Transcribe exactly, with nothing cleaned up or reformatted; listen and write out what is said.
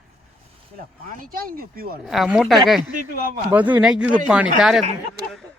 પેલા પાણી ક્યાં ગયું પીવાનું? આ મોટા કઈ બધું નાખી દીધું પાણી તારે.